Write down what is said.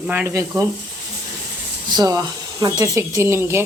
ಮಾಡಬೇಕು. ಸೊ ಮತ್ತೆ ಸಿಗ್ತೀನಿ ನಿಮಗೆ.